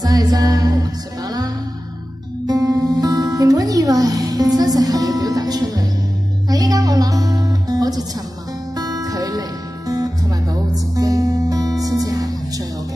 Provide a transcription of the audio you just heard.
真係啫，食飽啦。原本以為真實係要表達出嚟，但依家我諗，好似沉默、距離同埋保護自己，先至係最好嘅。